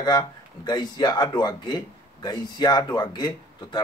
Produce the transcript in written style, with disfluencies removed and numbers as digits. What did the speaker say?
Ngai cia andũ angĩ, ngai cia andũ angĩ.